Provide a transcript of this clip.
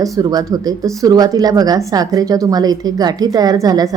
सुरुवात होते. तर सुरुवातीला बघा, साखरेच्या तुम्हाला इथे गाठी तयार झाल्यासारख्या.